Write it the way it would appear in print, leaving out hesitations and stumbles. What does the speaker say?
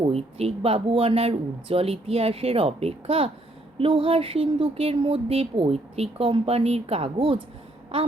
পৈতৃক বাবুয়ানার উজ্জ্বল ইতিহাসের অপেক্ষা লোহার সিন্দুকের মধ্যে পৈতৃক কোম্পানির কাগজ।